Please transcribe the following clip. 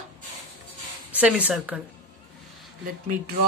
semicircle. Let me draw.